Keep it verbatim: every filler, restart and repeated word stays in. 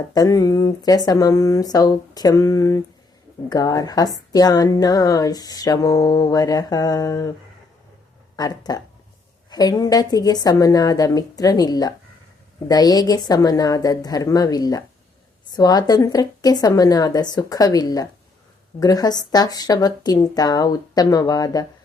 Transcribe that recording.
ಸ್ವಾತಂತ್ರ್ಯಸಮಂ ಸೌಖ್ಯಂ ಗಾರ್ಹಸ್ಥ್ಯಾನ್ನಾಶ್ರಮೋ ವರಃ. ಅರ್ಥ: ಹೆಂಡತಿಗೆ ಸಮನಾದ ಮಿತ್ರನಿಲ್ಲ, ದಯೆಗೆ ಸಮನಾದ ಧರ್ಮವಿಲ್ಲ, ಸ್ವಾತಂತ್ರ್ಯಕ್ಕೆ ಸಮನಾದ ಸುಖವಿಲ್ಲ. ಗೃಹಸ್ಥಾಶ್ರಮಕ್ಕಿಂತ ಉತ್ತಮವಾದ.